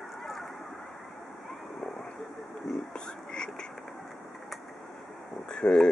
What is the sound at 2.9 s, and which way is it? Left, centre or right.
Frog, centre.